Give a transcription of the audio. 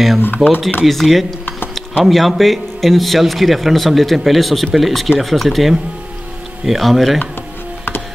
हैं। बहुत ही इजी है। हम यहाँ पे इन सेल्स की रेफरेंस हम लेते हैं पहले, सबसे पहले इसकी रेफरेंस लेते हैं। ये आमिर है।